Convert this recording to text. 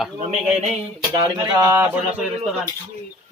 Dami kayo na eh. Galing na sa Bornasoy Restaurant.